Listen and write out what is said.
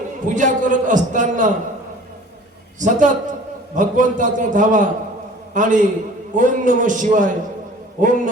पूजा करत असताना सतत भगवंताचा धावा आणि ओम नम शिवाय, ओम.